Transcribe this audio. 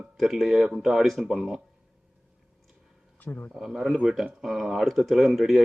தெரியலையே அப்படின்ட்டு ஆடிஷன் பண்ணோம். மிரண்டு போயிட்டேன். அடுத்த திலகன் ரெடி.